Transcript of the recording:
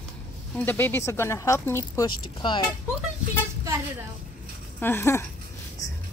And the babies are gonna help me push the cart. She just spat it out.